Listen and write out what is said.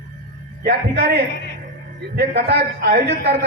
या ठिकाणी जे कथा आयोजित करतात.